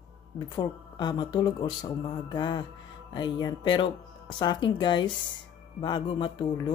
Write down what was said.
Before matulog or sa umaga. Ayan. Pero sa akin guys, bago matulog.